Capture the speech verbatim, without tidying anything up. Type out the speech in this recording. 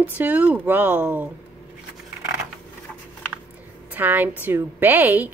To roll. Time to bake.